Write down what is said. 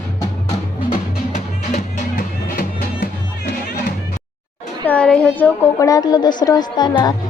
तर ह्यो जो कोकणातलो दसरो असता ना.